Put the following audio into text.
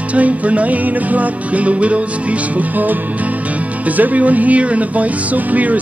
Time for 9 o'clock in the widow's peaceful pub. Is everyone here in a voice so clear?